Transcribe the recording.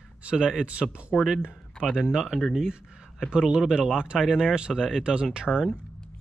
so that it's supported by the nut underneath. I put a little bit of Loctite in there so that it doesn't turn.